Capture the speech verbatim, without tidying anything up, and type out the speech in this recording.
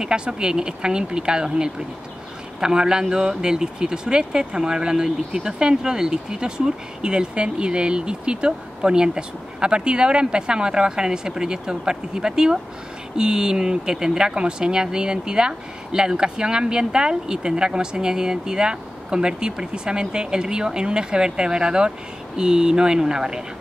Caso que están implicados en el proyecto. Estamos hablando del Distrito Sureste, estamos hablando del Distrito Centro, del Distrito Sur y del, y del Distrito Poniente Sur. A partir de ahora empezamos a trabajar en ese proyecto participativo y que tendrá como señas de identidad la educación ambiental y tendrá como señas de identidad convertir precisamente el río en un eje vertebrador y no en una barrera.